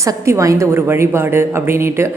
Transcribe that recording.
சக்தி வாய்ந்த ஒரு வழிபாடு அப்படின்ட்டு.